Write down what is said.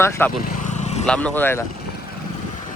साबण लांब नको जायला.